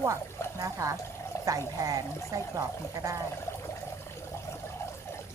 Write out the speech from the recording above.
วกนะคะ ใส่แทนไส้กรอกนี้ก็ได้